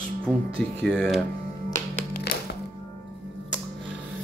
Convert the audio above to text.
Spunti che.